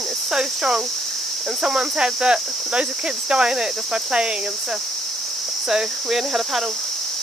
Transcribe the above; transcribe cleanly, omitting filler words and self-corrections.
It's so strong, and someone said that loads of kids die in it just by playing and stuff. So we only had a paddle.